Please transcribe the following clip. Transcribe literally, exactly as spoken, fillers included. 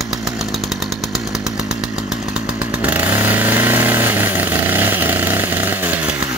(no speech)